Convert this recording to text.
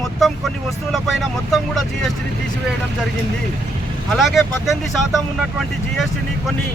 మొత్తం కొన్ని వస్తువులపైన మొత్తం కూడా జీఎస్టీని తీసివేయడం జరిగింది. అలాగే 18% ఉన్నటువంటి జీఎస్టీని కొన్ని